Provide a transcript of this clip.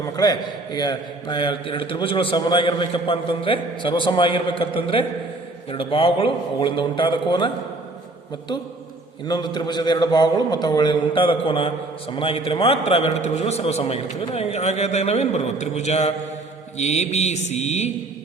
ಮಕ್ಕಳೇ, ಈಗ ಎರಡು ತ್ರಿಭುಜಗಳು ಸಮನಾಗಿರ್ಬೇಕಪ್ಪ ಅಂತಂದರೆ, ಸರ್ವಸಮ ಆಗಿರ್ಬೇಕಂತಂದರೆ, ಎರಡು ಬಾಹುಗಳು, ಅವುಗಳಿಂದ ಉಂಟಾದ ಕೋನ ಮತ್ತು ಇನ್ನೊಂದು ತ್ರಿಭುಜದ ಎರಡು ಬಾಹುಗಳು ಮತ್ತು ಅವುಗಳಿಂದ ಉಂಟಾದ ಕೋನ ಸಮನಾಗಿದ್ದರೆ ಮಾತ್ರ ಅವೆರಡು ತ್ರಿಭುಜಗಳು ಸರ್ವಸಮ ಆಗಿರ್ತವೆ. ಹಾಗಾದಾಗ ನಾವೇನು ಬರ್ಬೋದು? ತ್ರಿಭುಜ ABC.